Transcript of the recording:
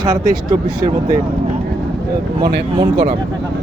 23.5-24-এর মধ্যে মন করা।